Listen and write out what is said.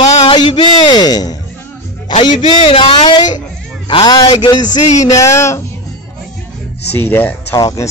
How you been? How you been? All right? All right, good to see you now. See that? Talking.